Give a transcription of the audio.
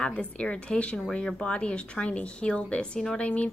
Have this irritation where your body is trying to heal this, you know what I mean?